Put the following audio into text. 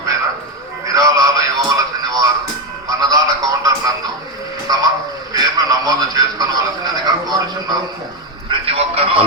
విరాళాలు ఇవ్వవలసిన వారు అన్నదాన కౌంటర్ నందు తమ పేర్లు నమోదు చేసుకొనవలసినదిగా కోరుచున్నాము. ప్రతి ఒక్కరూ.